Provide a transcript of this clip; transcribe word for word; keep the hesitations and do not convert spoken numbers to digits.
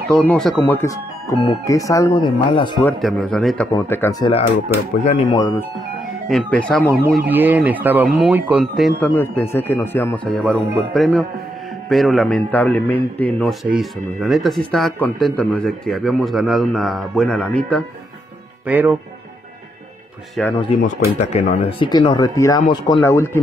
Todo, no sé, como que es, como que es algo de mala suerte, amigos, la neta, cuando te cancela algo, pero pues ya ni modo, amigos. Empezamos muy bien, estaba muy contento, amigos, pensé que nos íbamos a llevar un buen premio, pero lamentablemente no se hizo, amigos. La neta sí estaba contento, amigos, de que habíamos ganado una buena lanita, pero pues ya nos dimos cuenta que no, amigos. Así que nos retiramos con la última.